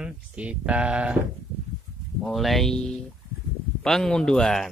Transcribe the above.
Kita mulai pengunduhan.